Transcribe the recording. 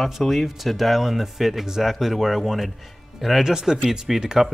Octoleave to dial in the fit exactly to where I wanted, and I adjusted the feed speed to